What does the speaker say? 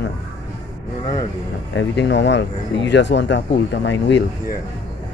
No, not really. Everything normal. Yeah, you just want a pool to mine whale. Yeah.